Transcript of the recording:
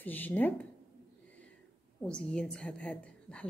في الجناب وزينتها بهاد.